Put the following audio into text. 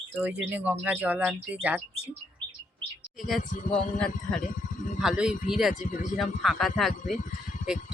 তো ওই জন্যে গঙ্গা জল আনতে যাচ্ছি। ঠিক আছে, গঙ্গার ধারে ভালোই ভিড় আছে, ভেবেছিলাম ফাঁকা থাকবে একটু।